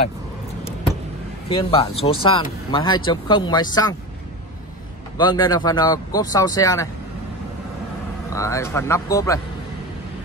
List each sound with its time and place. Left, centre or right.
1.5 s speech: centre
5.1 s speech: centre
8.3 s speech: centre